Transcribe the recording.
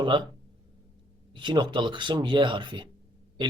Sonra iki noktalı kısım Y harfi.